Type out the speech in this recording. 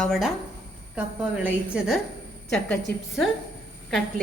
വട, കപ്പ വിളയിച്ചത്, ചക്ക chips, cutlet.